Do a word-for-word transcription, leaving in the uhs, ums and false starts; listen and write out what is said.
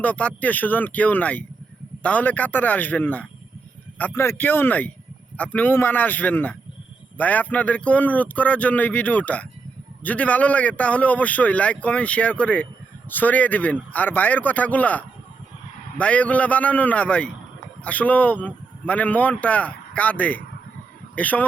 আত্মীয় স্বজন কেউ নাই, তাহলে কাতারে আসবেন না। আপনার কেউ নাই, আপনি উমান আসবেন না। ভাই, আপনাদেরকে অনুরোধ করার জন্য এই ভিডিওটা যদি ভালো লাগে তাহলে অবশ্যই like, comment, share করে ছড়িয়ে দিবেন। আর ভাইয়ের কথাগুলা ভাই এগুলা বানানো না ভাই, আসলে মানে মনটা কাঁদে এ সমস্ত।